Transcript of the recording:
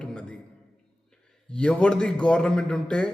ఉన్నది, ఎవరిది గవర్నమెంట్ ఉంటే.